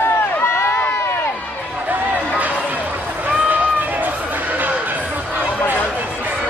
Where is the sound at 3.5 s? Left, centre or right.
Right.